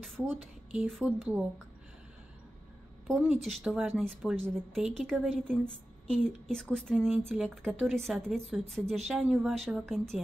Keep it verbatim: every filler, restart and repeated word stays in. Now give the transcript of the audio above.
Food и Food Blog. Помните, что важно использовать теги, говорит искусственный интеллект, которые соответствуют содержанию вашего контента.